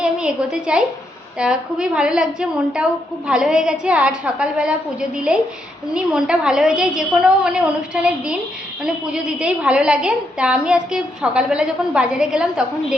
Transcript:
আমি এগোতে চাই। তা খুবই ভালো লাগছে, মনটাও খুব ভালো হয়ে গেছে। আর সকালবেলা পুজো দিলেই এমনি মনটা ভালো হয়ে যায়, যে কোনো মানে অনুষ্ঠানের দিন মানে পুজো দিতেই ভালো লাগে। তা আমি আজকে সকালবেলা যখন বাজারে গেলাম তখন।